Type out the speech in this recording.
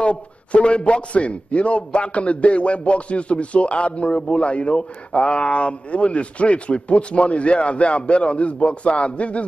Up following boxing. You know, back in the day when boxing used to be so admirable and, you know, even the streets, we put money here and there and bet on this boxer. And if this